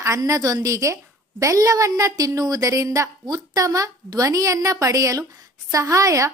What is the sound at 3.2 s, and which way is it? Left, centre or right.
A woman's voice, right.